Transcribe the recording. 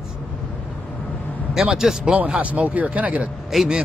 Am I just blowing hot smoke here? Can I get an amen?